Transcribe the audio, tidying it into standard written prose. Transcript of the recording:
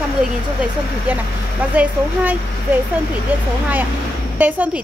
110.000 cho dề sơn thủy tiên này. Và dề số 2, dề sơn thủy tiên số 2 ạ. Dề sơn thủy.